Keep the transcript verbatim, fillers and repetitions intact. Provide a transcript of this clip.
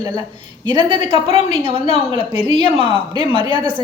இல்லைல்ல. இறந்ததுக்கப்புறம் நீங்கள் வந்து அவங்கள பெரிய மா அப்படியே மரியாதை.